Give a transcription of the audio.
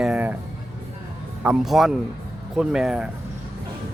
อำพรคุณแม่